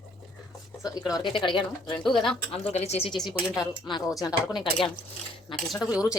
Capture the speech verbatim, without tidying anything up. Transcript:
So ఇక్కడ వరకు అయితే కడిగాను. రెండు కదా, అందరూ గలీజ్ చేసి చేసి పోయి ఉంటారు. నాకు వచ్చినంత వరకు నేను కడిగాను. నాకు తెలిసినంత ఎవరు.